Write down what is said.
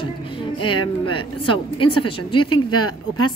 So insufficient. Do you think the opacity